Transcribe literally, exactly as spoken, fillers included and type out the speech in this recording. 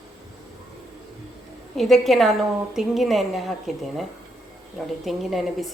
ಇದಕ್ಕೆ ನಾನು ತೆಂಗಿನ ಎಣ್ಣೆ ಹಾಕಿದ್ದೇನೆ. ನೋಡಿ, ತೆಂಗಿನ ಎಣ್ಣೆ ಬಿಸಿ.